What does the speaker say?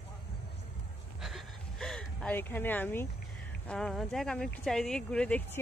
আর এখানে আমি যাক, আমি একটু চারিদিকে ঘুরে দেখছি।